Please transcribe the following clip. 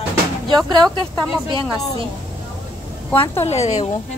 Yo creo que estamos bien así. ¿Cuánto le debo?